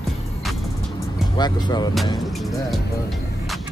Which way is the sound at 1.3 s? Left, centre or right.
Centre.